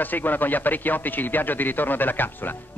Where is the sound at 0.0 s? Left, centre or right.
Left.